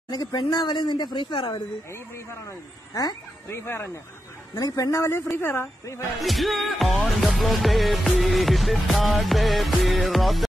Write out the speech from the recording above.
നിനക്ക് പെണ്ണാ വലുത്, നിന്റെ ഫ്രീ ഫയറാ വലുത്? ഫ്രീ ഫയർ ആണ്. ഏ? ഫ്രീ ഫയർ തന്നെ. നിനക്ക് പെണ്ണാ വലുത്, free ഫയറാ? Free fire. On the floor, baby, hit it hard, baby, rock.